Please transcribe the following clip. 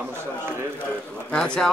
That's how.